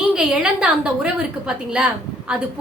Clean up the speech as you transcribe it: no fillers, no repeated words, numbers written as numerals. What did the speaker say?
நீங்க இழந்த அந்த உறவு இருக்கு பாத்தீங்களா, அது.